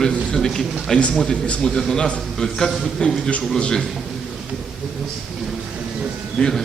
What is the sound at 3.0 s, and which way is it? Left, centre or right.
Speech, centre.